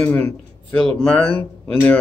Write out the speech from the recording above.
And Philip Martin when they were